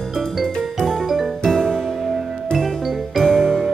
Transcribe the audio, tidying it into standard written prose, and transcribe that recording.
(no speech)